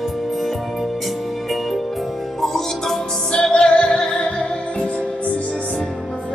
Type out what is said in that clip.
Où donc serais-je si Jésus?